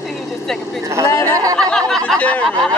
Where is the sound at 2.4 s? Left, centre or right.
Centre.